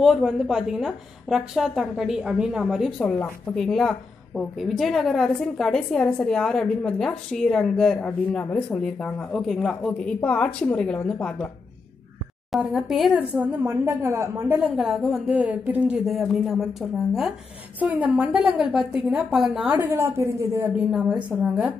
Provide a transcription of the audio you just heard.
4 வந்து பார்த்தீங்கன்னா ரக்ஷா தங்கடி அப்படின்ற மாதிரியும் சொல்லலாம். ஓகேங்களா? ஓகே. விஜயநகர அரசின் கடைசி அரசர் யார் அப்படின்னு பார்த்தீங்கன்னா ஸ்ரீரங்கர் அப்படின்ற மாதிரி சொல்லியிருக்காங்க. ஓகேங்களா? ஓகே. இப்போ ஆட்சி முறைகளை வந்து பார்க்கலாம். பாருங்க, பேரரசு வந்து மண்டலங்களாக வந்து பிரிஞ்சுது அப்படின்ற மாதிரி சொல்கிறாங்க. ஸோ இந்த மண்டலங்கள் பார்த்தீங்கன்னா பல நாடுகளாக பிரிஞ்சுது அப்படின்ற மாதிரி சொல்கிறாங்க.